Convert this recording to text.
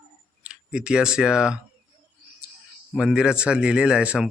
इतिहास या मंदिराचा लिहिलेला आहे.